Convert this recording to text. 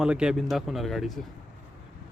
मला कॅबिन दाखवणार गाडीचं.